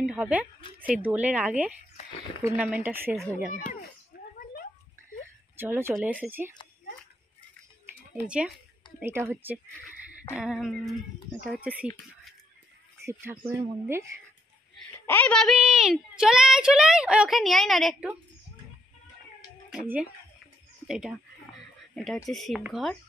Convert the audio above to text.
হবে, সেই দোলের আগে টুর্নামেন্টটা শেষ হয়ে যাবে। চলো চলে এসেছি। এই যে এটা হচ্ছে শিব ঠাকুরের মন্দির। এই বাবিন চলে আয়, চলে আয়, ওই ওকে নিয়ে আয় না রে একটু। এই যে এটা হচ্ছে শিবঘর।